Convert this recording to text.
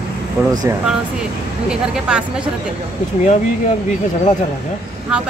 पड़ोसी हैं। पड़ोसी उनके घर के पास में रहते। कुछ मियाँ बीवी के बीच में झगड़ा चल रहा है क्या? हाँ।